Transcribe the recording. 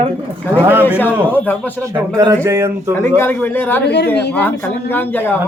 కళింగ దేశాల్లో ధర్మశ్రద్ధ శంకర జయంతుల్లో కళింగానికి వెళ్ళారా అని అడిగితే, మహాన్ కళింగాంజగా.